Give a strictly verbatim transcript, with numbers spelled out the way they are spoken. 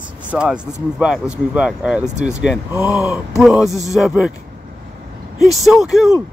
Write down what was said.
Saws, let's move back, let's move back. All right, let's do this again. Oh, bros, this is epic. He's so cool.